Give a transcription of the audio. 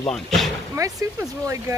Lunch. My soup was really good.